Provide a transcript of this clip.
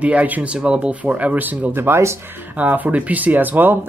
The iTunes available for every single device, for the PC as well.